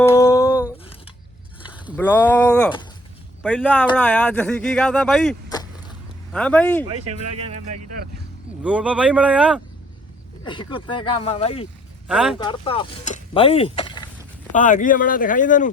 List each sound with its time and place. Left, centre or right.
0.0 s a sound: centre
2.0 s speech: centre
7.0 s speech: right
8.6 s speech: centre
10.4 s speech: centre
12.0 s speech: centre
12.4 s speech: centre
14.5 s speech: left